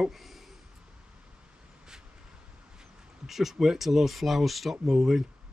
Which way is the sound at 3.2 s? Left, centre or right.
Centre.